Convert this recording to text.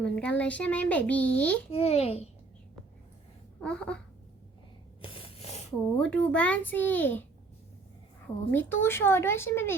เหมือนกันเลยใช่ไหม baby อ๋อ โหดูบ้านสิ โหมีตู้โชว์ด้วยใช่ไหมเบ